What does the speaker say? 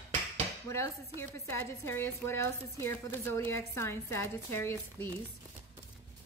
What else is here for Sagittarius? What else is here for the zodiac sign Sagittarius, please?